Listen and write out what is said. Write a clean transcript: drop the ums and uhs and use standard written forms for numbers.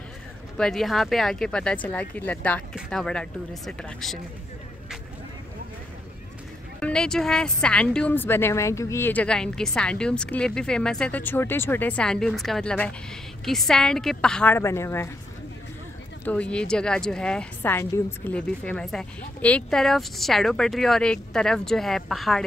पर यहाँ पे आके पता चला कि लद्दाख कितना बड़ा टूरिस्ट अट्रैक्शन है। हमने जो है सैंड ड्यून्स बने हुए हैं, क्योंकि ये जगह इनकी सैंड ड्यून्स के लिए भी फेमस है। तो छोटे छोटे सैंड ड्यून्स का मतलब है कि सैंड के पहाड़ बने हुए हैं। तो ये जगह जो है सैंड ड्यून्स के लिए भी फेमस है। एक तरफ शैडो पड़ रही है और एक तरफ जो है पहाड़।